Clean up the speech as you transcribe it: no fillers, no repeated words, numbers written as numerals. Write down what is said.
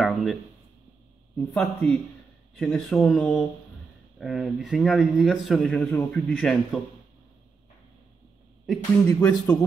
Grande. Infatti ce ne sono di segnali di indicazione, ce ne sono più di 100 e quindi questo.